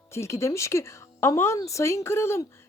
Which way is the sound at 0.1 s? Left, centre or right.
Left.